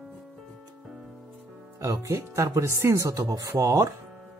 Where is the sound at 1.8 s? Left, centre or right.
Right.